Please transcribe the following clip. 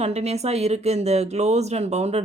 கண்டினியூஸாக இருக்குது இந்த closed and bounded.